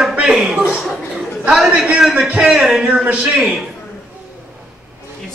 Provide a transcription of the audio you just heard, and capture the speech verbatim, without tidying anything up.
Of beans. How did it get in the can in your machine?